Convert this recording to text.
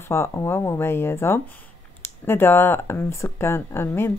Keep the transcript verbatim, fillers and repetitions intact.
ومميزة لدى سكان المنطقة.